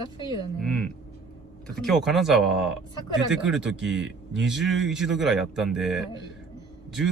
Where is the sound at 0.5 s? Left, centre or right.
Centre.